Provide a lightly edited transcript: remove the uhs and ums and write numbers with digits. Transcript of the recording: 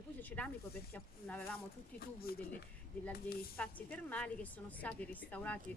Ceramico perché avevamo tutti i tubi degli spazi termali che sono stati restaurati.